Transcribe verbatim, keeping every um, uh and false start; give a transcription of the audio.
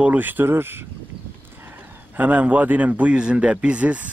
Oluşturur. Hemen vadinin bu yüzünde biziz.